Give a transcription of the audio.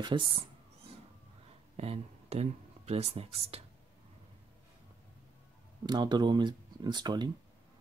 and then press next. Now the ROM is installing.